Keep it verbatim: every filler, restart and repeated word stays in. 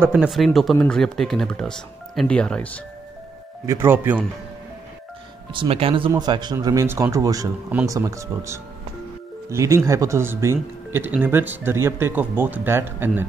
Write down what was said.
Norepinephrine dopamine reuptake inhibitors, N D R Is. Bupropion. Its mechanism of action remains controversial among some experts. Leading hypothesis being it inhibits the reuptake of both D A T and N E T.